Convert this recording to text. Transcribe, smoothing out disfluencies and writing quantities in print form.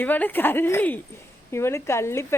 ഇവള് കള്ളി, ഇവള് കള്ളി.